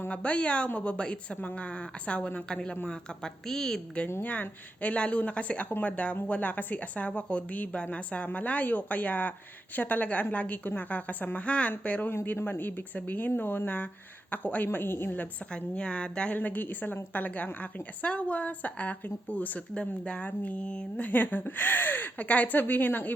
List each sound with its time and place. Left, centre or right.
0.1 s a woman's voice: left; by 3.8 s centre
4.2 s a woman's voice: left
12.1 s speech: left
15.1 s a woman's voice: left
16.4 s a woman's voice: left